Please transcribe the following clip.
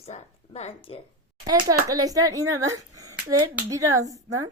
Güzel bence. Evet arkadaşlar, yine ben ve birazdan.